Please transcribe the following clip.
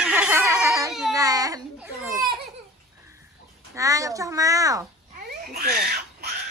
ជីណែនណាងើបចុះមក។